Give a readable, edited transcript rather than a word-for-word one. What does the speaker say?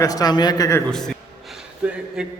কাজটা আমি একা একা করছি। তো।